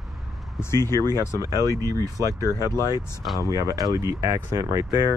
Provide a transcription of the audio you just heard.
You see here we have some LED reflector headlights. We have an LED accent right there.